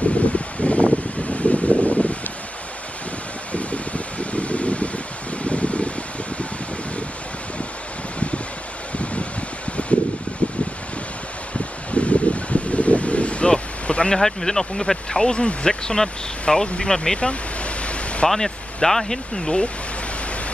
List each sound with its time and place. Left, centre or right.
0.3 s a sound: left
1.3 s wind: left
3.5 s a sound: left
8.9 s a sound: left
11.9 s a sound: left
14.1 s speech: centre
15.3 s speech: left
15.7 s speech: centre
16.6 s speech: left
16.9 s speech: centre
17.2 s speech: left
18.3 s speech: centre